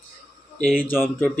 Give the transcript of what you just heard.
এই যন্ত্রটি।